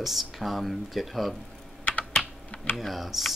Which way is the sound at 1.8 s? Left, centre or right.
Left.